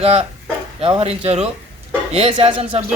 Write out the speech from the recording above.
వ్యవహరించారు. ఏ శాసనసభ్యులు.